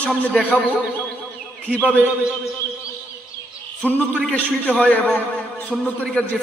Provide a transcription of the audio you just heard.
সামনে দেখাবো কিভাবে সুন্নত তরিকায় শুইতে হয় এবং সুন্নত তরিকার যে।